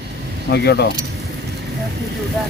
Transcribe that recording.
നോക്കിയോട്ടോ.